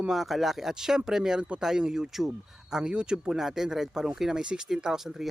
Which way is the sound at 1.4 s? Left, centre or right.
Right.